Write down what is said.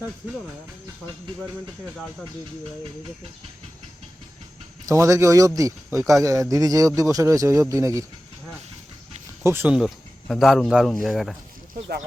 ছিল না, এখন ফরেস্ট ডিপার্টমেন্ট থেকে জালটা দিয়ে দিয়ে রেখেছে। তোমাদের কি ওই অবধি, ওই দিদি যে অবধি বসে রয়েছে ওই অবধি নাকি? হ্যাঁ। খুব সুন্দর, দারুণ দারুণ জায়গাটা।